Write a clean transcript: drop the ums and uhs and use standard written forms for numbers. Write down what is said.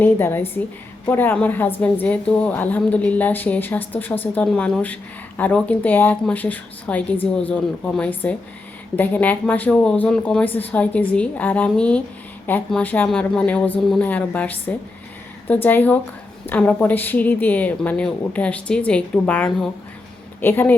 দাঁড়াইছি। পরে আমার হাজব্যান্ড যেহেতু আলহামদুলিল্লাহ সে স্বাস্থ্য সচেতন মানুষ, আর ও কিন্তু এক মাসে 6 কেজি ওজন কমাইছে। দেখেন এক মাসেও ওজন কমাইছে 6 কেজি, আর আমি এক মাসে আমার মানে ওজন মনে হয় আরও বাড়ছে। তো যাই হোক, আমরা পরে সিঁড়ি দিয়ে মানে উঠে আসছি যে একটু বার্ন হোক। এখানে।